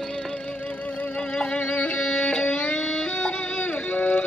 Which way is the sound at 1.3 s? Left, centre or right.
Left.